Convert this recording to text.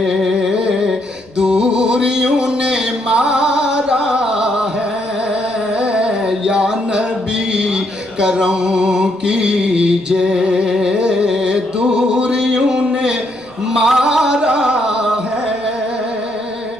दूरियों ने मारा है। या नबी करम कीजिए, दूरियों ने मारा है।